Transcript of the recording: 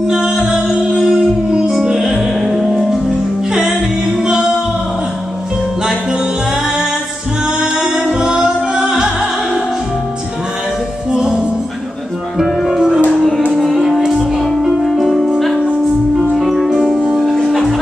Not a loser anymore, like the last time or the time before. I know that's right.